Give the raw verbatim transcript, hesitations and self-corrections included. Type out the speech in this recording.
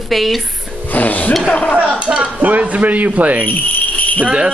Face. What instrument are you playing? The desk?